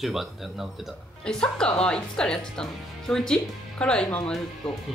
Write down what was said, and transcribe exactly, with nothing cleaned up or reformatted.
YouTuber って名乗ってた。え、サッカーはいつからやってたの？小いちから今までずっと。